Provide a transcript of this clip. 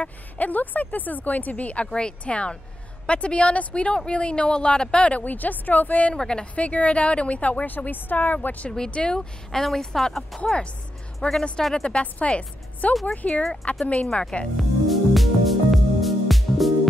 It looks like this is going to be a great town. But to be honest, we don't really know a lot about it. We just drove in, we're gonna figure it out, and we thought, where should we start? What should we do? And then we thought, of course, we're gonna start at the best place. So we're here at the main market.